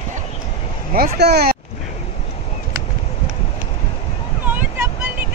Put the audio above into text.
मस्त आहे.